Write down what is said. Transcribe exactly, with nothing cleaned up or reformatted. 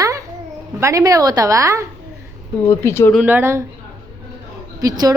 బండి మీద పోతావా? ఓ పిచ్చోడు ఉన్నాడా? పిచ్చోడు.